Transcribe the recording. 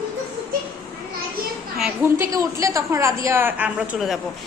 হ্যাঁ, ঘুম থেকে উঠলে তখন রাদিয়া আমরা চলে যাব।